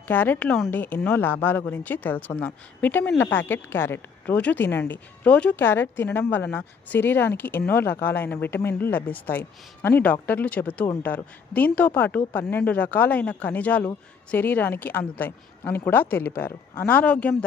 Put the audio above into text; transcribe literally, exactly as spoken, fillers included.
క్యారెట్లో ఉండే ఎన్నో లాభాల గురించి తెలుసుకుందాం. విటమిన్ల ప్యాకెట్ క్యారెట్ రోజు తినండి. రోజు క్యారెట్ తినడం వలన శరీరానికి ఎన్నో రకాలైన విటమిన్లు లభిస్తాయి అని డాక్టర్లు చెబుతూ ఉంటారు. దీంతో పాటు పన్నెండు రకాలైన ఖనిజాలు శరీరానికి అందుతాయి అని కూడా తెలిపారు. అనారోగ్యం.